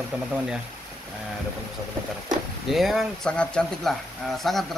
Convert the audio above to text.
Teman-teman ya. Nah, 21 meter. Jadi memang sangat cantik lah, sangat.